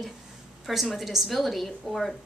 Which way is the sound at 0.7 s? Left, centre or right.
Centre.